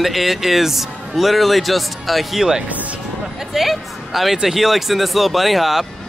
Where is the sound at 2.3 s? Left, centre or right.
Centre.